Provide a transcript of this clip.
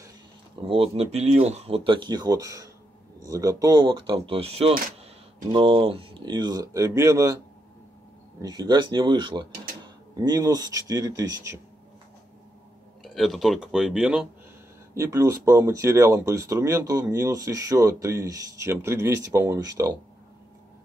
Вот, напилил вот таких вот заготовок, там то все. Но из эбена нифига с не вышло. Минус 4000. Это только по эбену. И плюс по материалам, по инструменту минус еще 3 с чем, 3200, по-моему, считал.